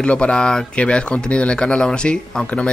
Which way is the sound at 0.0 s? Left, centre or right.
Left.